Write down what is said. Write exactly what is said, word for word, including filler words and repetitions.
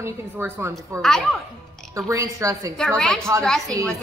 What do you think is the worst one before we go? I don't. The ranch dressing. The ranch like dressing was